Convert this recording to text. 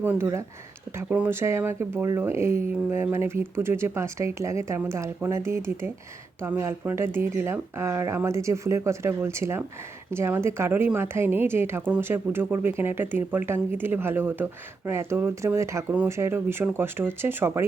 বন্ধুরা, তো ঠাকুরমশাই আমাকে বলল এই মানে ভিত পুজোর যে 5টা ইট লাগে তার মধ্যে আলপনা দিয়ে দিতে। তো আমি আলপনাটা দিয়ে দিলাম। আর আমাদের যে ফুলের কথাটা বলছিলাম, যে আমাদের কারোরই মাথায় নেই যে ঠাকুরমশাই পুজো করবে, এখানে একটা তিরপল টাঙিয়ে দিলে ভালো হতো, কারণ এত রৌদ্রের মধ্যে ঠাকুরমশাইয়েরও ভীষণ কষ্ট হচ্ছে, সবারই।